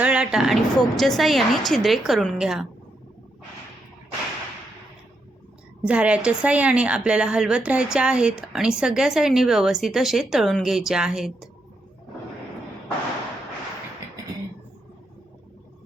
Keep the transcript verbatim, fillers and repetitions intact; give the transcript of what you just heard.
लाटा आणि फोकच्या साहाय्याने छिद्रे करून घ्या. झाऱ्याच्या साहाय्याने आपल्याला हलवत राहायचे आहेत आणि सगळ्या साईडने व्यवस्थित असे तळून घ्यायचे आहेत.